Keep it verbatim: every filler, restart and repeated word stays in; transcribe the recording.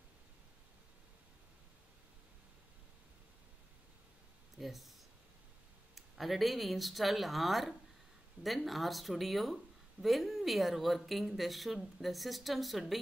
Yes. Already we install R, then RStudio. When we are working, the should the system should be